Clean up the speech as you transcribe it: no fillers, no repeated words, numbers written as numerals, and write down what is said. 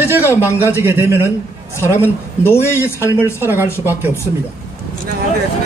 체제가 망가지게 되면은 사람은 노예의 삶을 살아갈 수밖에 없습니다.